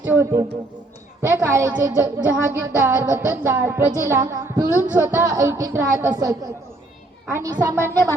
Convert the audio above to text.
होते. त्या काळाचे जहागीरदार, वतनदार प्रजेला पिळून स्वतः ऐटीत राहत असत आणि सामान्य.